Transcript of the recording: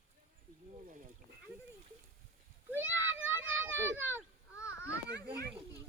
আছে।